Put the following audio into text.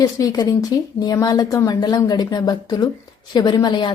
స్వీకరించి నియమాలతో మండలం గడిపిన భక్తులు శబరిమల.